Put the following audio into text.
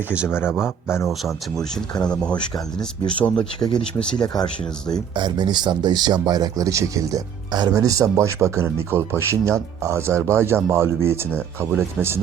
Herkese merhaba, ben Oğuzhan Timuçin, kanalıma hoş geldiniz. Bir son dakika gelişmesiyle karşınızdayım. Ermenistan'da isyan bayrakları çekildi. Ermenistan Başbakanı Nikol Paşinyan, Azerbaycan mağlubiyetini kabul etmesine